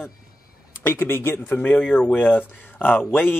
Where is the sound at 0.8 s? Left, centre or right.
Left.